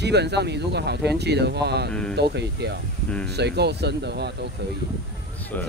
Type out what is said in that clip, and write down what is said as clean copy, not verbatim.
基本上你如果好天气的话，都可以钓。水够深的话都可以。是。